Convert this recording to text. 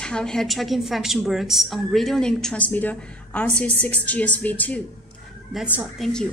How head tracking function works on Radiolink transmitter RC6GSV2. That's all. Thank you.